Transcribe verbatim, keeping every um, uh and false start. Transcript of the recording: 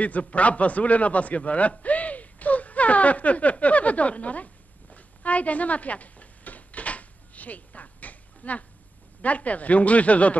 Prap fasule na paske bërë. Tu thaftë, ku e vë dorën, ore? Hajde, në ma pjatë. Shejtan. Na, dalte edhe. Si u ngryse, zotër.